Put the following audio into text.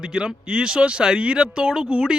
ശ്രദ്ധിക്കണം, ഈശോ ശരീരത്തോടു കൂടി.